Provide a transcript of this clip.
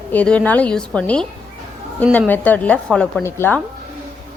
எது வேணாலும் யூஸ் பண்ணி இந்த மெத்தடில் ஃபாலோ பண்ணிக்கலாம்.